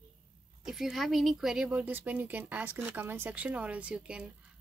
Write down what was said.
If you have any query about this pen, you can ask in the comment section, or else you can